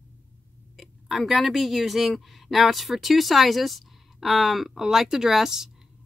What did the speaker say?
I'm going to be using, now it's for two sizes, I like the dress.